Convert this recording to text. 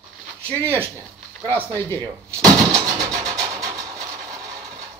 Черешня, красное дерево.